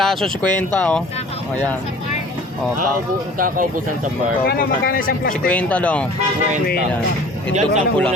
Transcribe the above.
Kaso 50 oh. Ayan. Oh, Kakaubusan sa bar. Magkano isang plastic? 50 lang. 50. Ayan. Itlog na pula.